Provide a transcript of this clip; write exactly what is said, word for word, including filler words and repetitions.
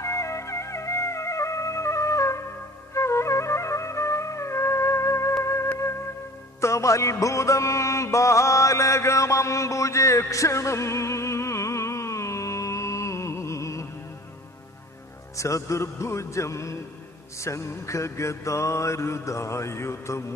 തമത്ഭുതം ബാലകമംബുജേക്ഷണം ചതുർഭുജം ശംഖഗദാരുദായുധം.